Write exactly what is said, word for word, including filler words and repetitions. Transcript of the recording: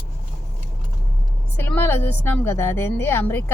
సినిమాలో చూసినాం కదా, అదేంది అమెరికా.